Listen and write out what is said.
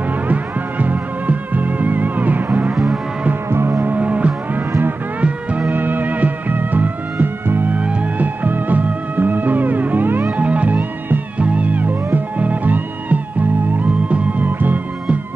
(no speech)